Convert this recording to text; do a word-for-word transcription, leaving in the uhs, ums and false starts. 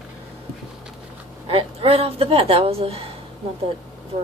Alright, right off the bat, that was a not that.